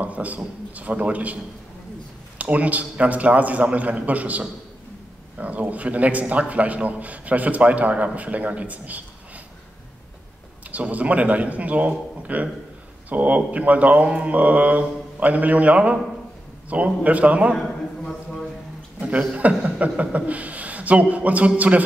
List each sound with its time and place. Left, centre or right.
0.0 s a man's voice: right
10.7 s a man's voice: right
17.6 s a sound: centre
18.9 s a man's voice: right